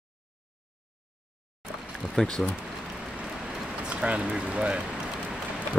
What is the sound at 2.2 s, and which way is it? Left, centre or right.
Speech, centre.